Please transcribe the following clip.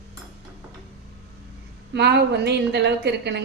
மாவு வந்து இந்த அளவுக்கு இருக்கணுங்க.